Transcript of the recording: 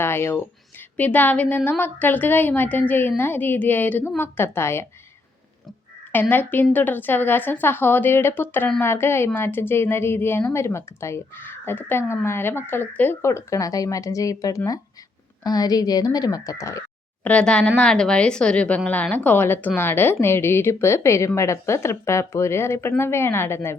മക്കത്തായവും. പിതാവിൽ നിന്ന് മക്കൾക്ക് കൈമാറ്റം ചെയ്യുന്ന രീതിയായിരുന്നു മക്കത്തായം. എന്നാൽ പിന്തുടർച്ചാവകാശം സഹോദരിയുടെ പുത്രന്മാർക്ക് കൈമാറ്റം ചെയ്യുന്ന രീതിയാണ് മരുമക്കത്തായം. അതായത് പെങ്ങന്മാരെ മക്കൾക്ക് കൊടുക്കണ കൈമാറ്റം ചെയ്യപ്പെടുന്ന രീതിയായിരുന്നു മരുമക്കത്തായം. പ്രധാന നാടുവാഴി സ്വരൂപങ്ങളാണ് കോലത്തുനാട്, നെടിയിരുപ്പ്, പെരുമ്പടപ്പ്, തൃപ്രയാർപോര് അറിയപ്പെടുന്ന വേണാട് എന്നിവ.